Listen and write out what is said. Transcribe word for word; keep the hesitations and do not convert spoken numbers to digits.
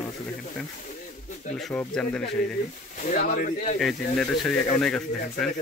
আছে দেখেন ফ্রেন্ডস, এগুলো সব জামদানি শাড়ি দেখেন। এই যে নেটের শাড়ি অনেক আছে দেখেন ফ্রেন্ডস।